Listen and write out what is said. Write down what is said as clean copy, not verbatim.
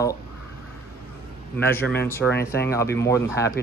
Measurements or anything, I'll be more than happy.